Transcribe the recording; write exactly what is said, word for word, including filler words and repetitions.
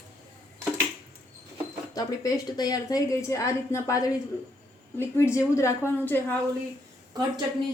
તો આપણી પેસ્ટ તૈયાર થઈ ગઈ છે. આ રીતના પાતળી લિક્વિડ જેવું જ રાખવાનું છે. હા, ઓલી ઘટ ચટણી.